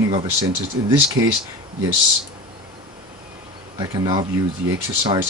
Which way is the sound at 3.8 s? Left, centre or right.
Centre.